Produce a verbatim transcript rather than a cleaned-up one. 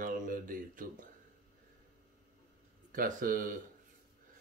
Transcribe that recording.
Canalul meu de YouTube ca să